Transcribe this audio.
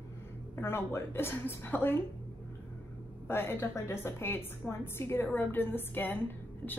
I don't know what it is I'm smelling, but it definitely dissipates once you get it rubbed in the skin.